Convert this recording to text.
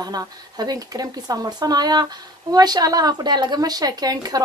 Habeenkii kareemkiisaa marsanayaa, maasha Allah, aan ku dhahay lagama sheekeyn karo.